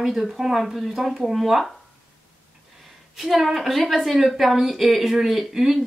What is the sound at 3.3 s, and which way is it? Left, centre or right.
Speech, centre.